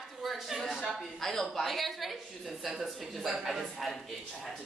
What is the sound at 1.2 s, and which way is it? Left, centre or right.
A woman's voice, centre.